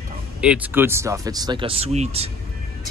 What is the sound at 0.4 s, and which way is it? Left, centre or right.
A woman's voice, centre.